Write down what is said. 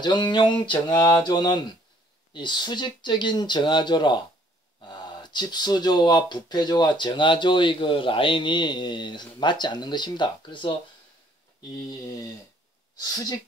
가정용 정화조는 이 수직적인 정화조라 집수조와 부패조와 정화조의 그 라인이 맞지 않는 것입니다. 그래서 이 수직